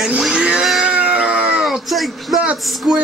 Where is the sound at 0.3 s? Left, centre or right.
Centre.